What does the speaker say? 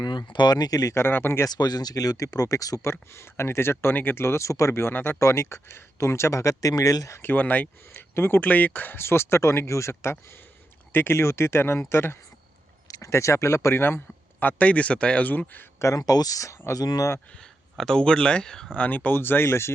फवारणी केली, कारण आपण गॅस पॉयझनची केली होती प्रोपेक्स सुपर आणि त्याच्यात टॉनिक घेतलं होतं सुपर बिवन. आता टॉनिक तुमच्या भागात ते मिळेल किंवा नाही, तुम्ही कुठलंही एक स्वस्त टॉनिक घेऊ शकता. ते केली होती. त्यानंतर त्याचे आपल्याला परिणाम आताही दिसत आहे अजून, कारण पाऊस अजून आता उघडला आहे आणि पाऊस जाईल अशी.